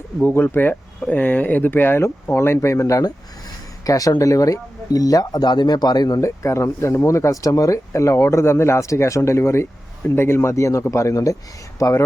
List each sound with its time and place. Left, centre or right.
0.2 s speech: left
3.8 s speech: left
6.1 s speech: left
10.9 s speech: left